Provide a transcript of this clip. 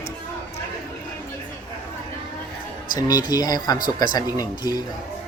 ฉันมีที่ให้ความสุขกับฉันอีกหนึ่งที่แล้ว